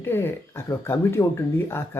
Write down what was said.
అంటే అక్కడ ఒక కమిటీ ఉంటుంది. ఆ